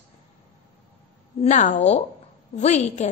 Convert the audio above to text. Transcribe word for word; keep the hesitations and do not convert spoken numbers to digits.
Now we can